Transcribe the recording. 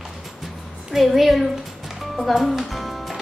Priwe ya lu? Kamu.